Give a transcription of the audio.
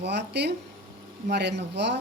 Маринувати.